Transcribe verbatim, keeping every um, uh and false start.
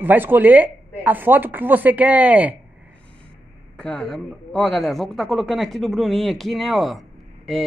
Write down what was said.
Vai escolher a foto que você quer. Caramba. Ó, galera, vou estar colocando aqui do Bruninho aqui, né, ó.